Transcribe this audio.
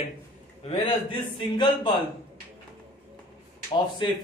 Whereas this single bulb of say